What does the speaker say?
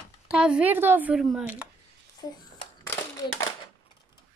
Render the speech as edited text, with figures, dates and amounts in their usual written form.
Está verde ou vermelho? Vermelho.